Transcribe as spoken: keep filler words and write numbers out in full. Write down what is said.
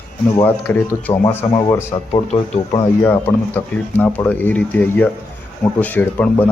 અને વાત કરીએ તો ચોમાસામાં વરસાદ પડતો હોય તો પણ અહીંયા આપણને તકલીફ ના પડે એ રીતે અહીંયા મોટો શેડ પણ બના.